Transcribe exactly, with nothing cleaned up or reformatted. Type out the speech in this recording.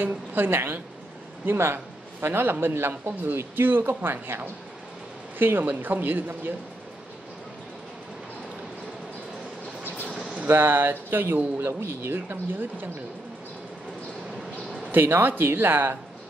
Hơi nặng, nhưng mà phải nói là mình là một con người chưa có hoàn hảo khi mà mình không giữ được năm giới. Và cho dù là quý vị giữ được năm giới đi chăng nữa thì nó chỉ là